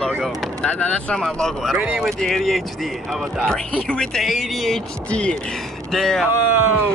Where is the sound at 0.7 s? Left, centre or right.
Left.